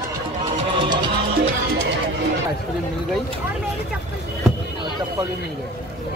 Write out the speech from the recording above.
Ice cream मिल गई और मेरी चप्पल और चप्पल भी मिल गई।